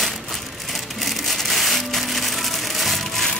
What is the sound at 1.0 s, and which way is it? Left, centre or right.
Music, centre.